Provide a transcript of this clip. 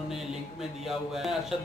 Link में दिया हुआ है। अरशद।